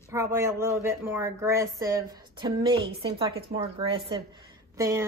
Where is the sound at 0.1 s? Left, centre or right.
Centre.